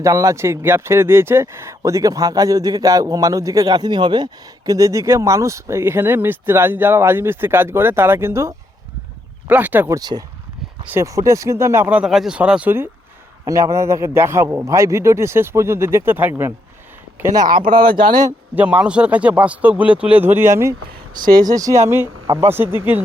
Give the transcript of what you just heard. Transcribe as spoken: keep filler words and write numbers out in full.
জানলা গ্যাপ ছেড়ে দিয়েছে, ওদিকে ফাঁকা আছে, ওদিকে মানে ওদিকে গাঁথনি হবে, কিন্তু এদিকে মানুষ এখানে মিস্ত্রি রাজ যারা রাজমিস্ত্রি কাজ করে তারা কিন্তু প্লাস্টার করছে। সে ফুটেজ কিন্তু আমি আপনাদের কাছে সরাসরি আমি আপনাদেরকে দেখাবো। ভাই, ভিডিওটি শেষ পর্যন্ত দেখতে থাকবেন, কেন আপনারা জানেন যে মানুষের কাছে বাস্তবগুলো তুলে ধরি আমি। সে এসেছি আমি আব্বাস সিদ্দিকির।